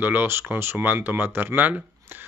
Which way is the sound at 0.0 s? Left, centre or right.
Right.